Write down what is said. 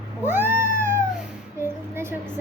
Wow! Benim de çok güzel.